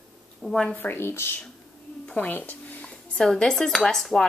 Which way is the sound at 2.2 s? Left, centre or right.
Left.